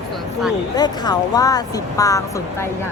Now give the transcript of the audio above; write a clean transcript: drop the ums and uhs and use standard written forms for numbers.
สวนสัตว์ ถูกได้ข่าวว่าสิปางสนใจอยาก